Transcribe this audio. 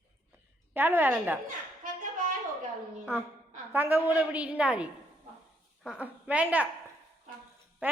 ഇയാൾ വരണ്ട. ആ, തങ്ക കൂടെ ഇവിടെ ഇരുന്നാൽ മതി. ആ, വേണ്ട.